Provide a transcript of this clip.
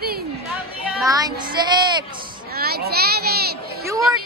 9-6. 9-7. You were.